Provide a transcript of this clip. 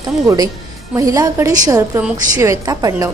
गोडे, महिला आघाडी शहर प्रमुख श्वेता पांडव.